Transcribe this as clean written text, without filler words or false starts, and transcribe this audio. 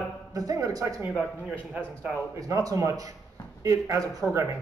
The thing that excites me about continuation passing style is not so much it as a programming